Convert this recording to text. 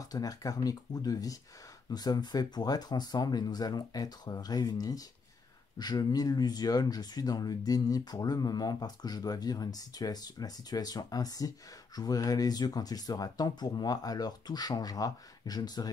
Partenaire karmique ou de vie. Nous sommes faits pour être ensemble et nous allons être réunis. Je m'illusionne, je suis dans le déni pour le moment parce que je dois vivre la situation ainsi. J'ouvrirai les yeux quand il sera temps pour moi, alors tout changera et je ne serai